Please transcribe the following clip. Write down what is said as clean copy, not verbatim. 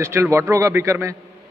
Distilled water होगा beaker में।